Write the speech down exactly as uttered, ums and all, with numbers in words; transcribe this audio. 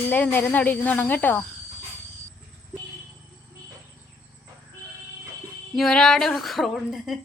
എല്ലാവരും നിരന്ന് അവിടെ ഇരുന്നോണം കേട്ടോ. ഇനി ഒരാളുടെ കൂടെ കുറവുണ്ട്.